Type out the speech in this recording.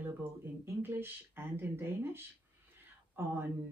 Available in English and in Danish on